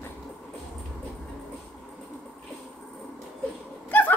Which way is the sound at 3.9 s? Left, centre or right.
Left.